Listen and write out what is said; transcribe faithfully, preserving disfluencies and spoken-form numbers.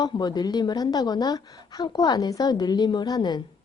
뭐 늘림을 한다거나 한 코 안에서 늘림을 하는.